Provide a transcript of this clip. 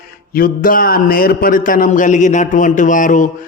యుద్ధ నేర్పరితనం కలిగినటువంటి వారు.